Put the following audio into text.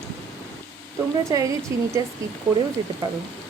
তোমরা চাইলে চিনিটা স্কিপ করেও যেতে পারো।